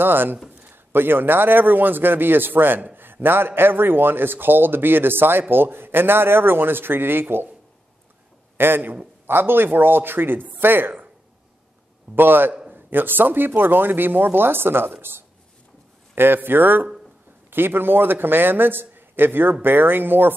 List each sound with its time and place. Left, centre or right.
0.0 s a man's voice: right
8.5 s a man's voice: right
12.2 s a man's voice: right